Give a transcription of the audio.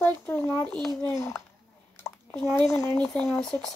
Like there's not even anything else.